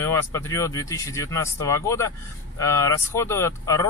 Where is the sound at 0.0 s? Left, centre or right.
Centre.